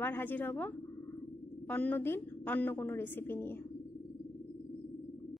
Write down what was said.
আবার হাজির হব অন্য দিন অন্য কোনো রেসিপি নিয়ে।